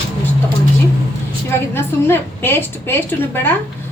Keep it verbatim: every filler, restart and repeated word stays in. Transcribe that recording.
ಇಷ್ಟು ತೊಗೊಂಡಿದ್ದೀನಿ. ಇವಾಗ ಇದನ್ನ ಸುಮ್ಮನೆ ಪೇಸ್ಟ್, ಪೇಸ್ಟನ್ನು ಬೇಡ.